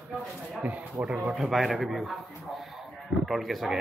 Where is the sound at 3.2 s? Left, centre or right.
Centre.